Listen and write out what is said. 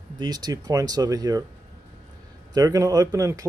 These 2 points over here. They're going to open and